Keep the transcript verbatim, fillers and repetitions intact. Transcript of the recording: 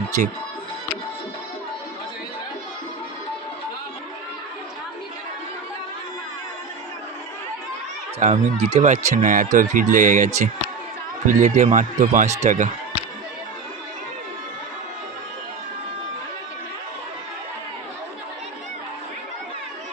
Chowmein দিতে পারছে না, এত ভিড় লেগে গেছে। প্লেটে মাত্র পাঁচ টাকা।